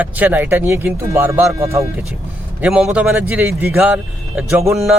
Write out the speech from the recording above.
যাচ্ছে না, এটা নিয়ে কিন্তু বারবার কথা উঠেছে যে মমতা ব্যানার্জির এই দীঘার জগন্নাথ।